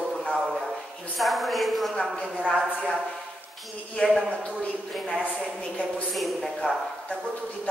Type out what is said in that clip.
Ponavlja. In vsako leto nam generacija, ki je na maturi, prinese nekaj posebnega. Tako tudi.